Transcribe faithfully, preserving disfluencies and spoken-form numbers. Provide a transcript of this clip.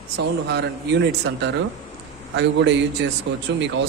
Sound horn units అంటారు, అవి కూడా యూజ్ చేసుకోవచ్చు మీకు.